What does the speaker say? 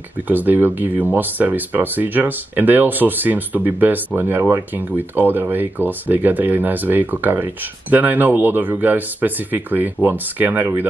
because they will give you most service procedures, and they also seems to be best when you are working with older vehicles. They got really nice vehicle coverage. Then I know a lot of you guys specifically want scanner with